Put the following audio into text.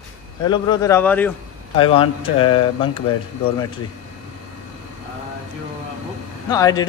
Hello brother, how are you? I want bunk bed, dormitory. You book? No, I didn't.